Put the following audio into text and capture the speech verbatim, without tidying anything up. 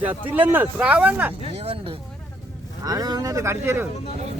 ചത്തില്ലെന്ന് സ്രാവണ്ണ. കടിച്ചു.